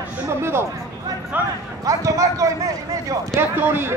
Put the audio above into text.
In the middle. Marco, Marco, in medio. Yes, Tony.